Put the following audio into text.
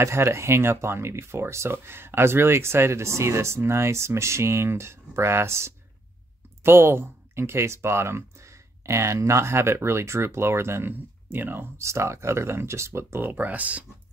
I've had it hang up on me before, so I was really excited to see this nice machined brass full encased bottom and not have it really droop lower than, you know, stock, other than just with the little brass.